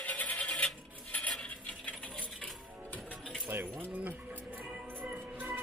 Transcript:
Play one.